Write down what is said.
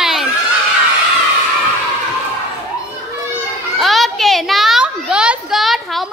Okay, now girls got how